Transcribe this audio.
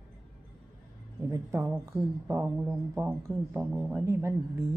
นี่มันป่องขึ้นป่องลง ป่องขึ้นป่องลง อันนี้มันมี